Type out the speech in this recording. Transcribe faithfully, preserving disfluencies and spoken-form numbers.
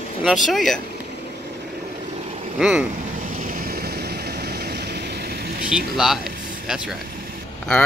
And I'll show you. Mmm. Heat Life. That's right. All right.